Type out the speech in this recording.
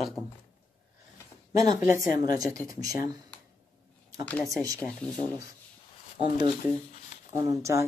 Mən apellyasiyaya müraciət etmişəm. Apellyasiya şikayətimiz olur. 14-ü 10-cu ay.